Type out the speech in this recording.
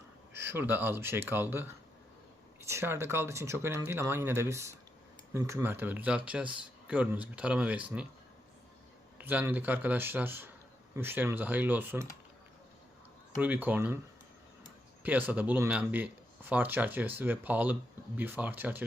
Şurada az bir şey kaldı. İçeride kaldığı için çok önemli değil ama yine de biz mümkün mertebe düzelteceğiz. Gördüğünüz gibi tarama verisini düzenledik arkadaşlar. Müşterimize hayırlı olsun. Rubicon'un piyasada bulunmayan bir far çerçevesi ve pahalı bir far çerçevesi.